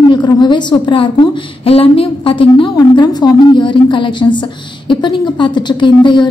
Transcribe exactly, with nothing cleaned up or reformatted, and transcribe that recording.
உங்களுக்கு ரொம்பவே சூப்பராக இருக்கும். எல்லாமே பார்த்தீங்கன்னா one gram forming earring collections. இப்போ நீங்கள் பார்த்துட்ருக்க இந்த இயர்.